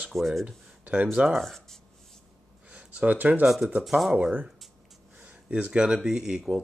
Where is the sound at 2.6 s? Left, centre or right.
Right.